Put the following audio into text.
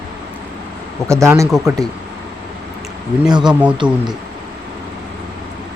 ఒకదానికొకటి వినియోగమవుతూ ఉంది.